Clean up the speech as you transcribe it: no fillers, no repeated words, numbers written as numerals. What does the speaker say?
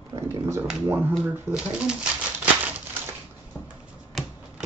Brian Games out of 100 for the Penguins.